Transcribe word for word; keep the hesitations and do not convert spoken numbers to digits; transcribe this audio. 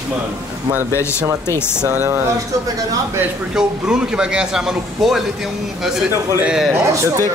Mano. Mano, bege chama atenção, né, mano? Eu acho que eu pegaria uma bege, porque o Bruno que vai ganhar essa arma no pô, ele tem um... Você tem um colete? É, eu tenho.